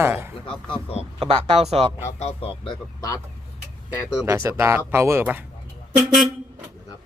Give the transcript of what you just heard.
นะครับ9ศอก กระบะ9ศอก ครับ9ศอกได้สตาร์ท แต่เติม ได้สตาร์ท power ปะ นะครับ